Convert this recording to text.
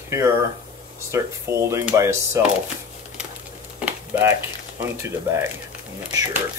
Here, start folding by itself back onto the bag. I'm not sure if